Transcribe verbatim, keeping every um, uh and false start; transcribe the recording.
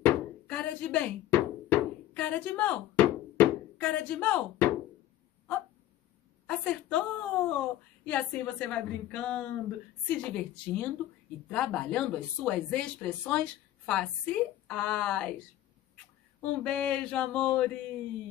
Cara de bem. Cara de mal. Cara de mal. Oh, acertou! E assim você vai brincando, se divertindo e trabalhando as suas expressões faciais. Um beijo, amores!